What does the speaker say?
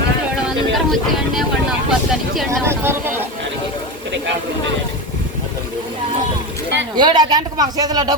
అందరం వచ్చి ఎండే ఉన్నాం, పొద్దు నుంచి ఎండే ఉన్నాం. 7 గంటకు మాకు చేతిలో డబ్బు.